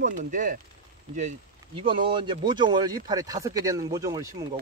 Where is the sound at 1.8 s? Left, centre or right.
Right.